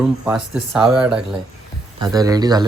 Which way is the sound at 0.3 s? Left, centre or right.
Centre.